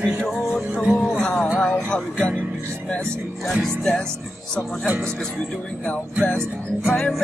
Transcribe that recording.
We don't know how we gonna do this mess, we got this test. Someone help us 'cause we're doing our best. Try and